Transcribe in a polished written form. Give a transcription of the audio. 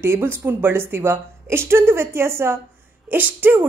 Table spoon ಬಳಸ್ತೀವ? ಎಷ್ಟೊಂದು ವ್ಯತ್ಯಾಸ. ಎಷ್ಟೇ.